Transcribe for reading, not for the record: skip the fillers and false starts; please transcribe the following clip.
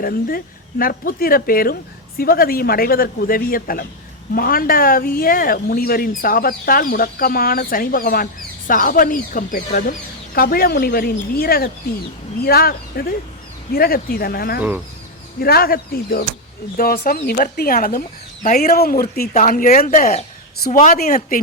இறந்து நற்புத்திர பேரும் சிவகதியும் அடைவதற்கு உதவிய தலம். மாண்டவிய முனிவரின் சாபத்தால் முடக்கமான சனி பகவான் சாப நீக்கம் பெற்றதும், கபில முனிவரின் வீரகத்தி தானா விராகத்தி தோஷம் நிவர்த்தியானதும், பைரவமூர்த்தி தான் இழந்த சுவாதீனத்தை.